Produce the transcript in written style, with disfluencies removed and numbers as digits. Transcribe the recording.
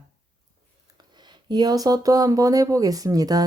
이어서 또 한번 해보겠습니다.